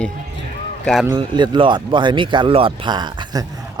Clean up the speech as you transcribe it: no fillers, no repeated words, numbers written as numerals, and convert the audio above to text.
การเล็ดลอด บ่ให้มีการลอดผ้า เ